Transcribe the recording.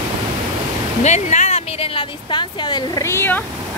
No es nada, miren la distancia del río.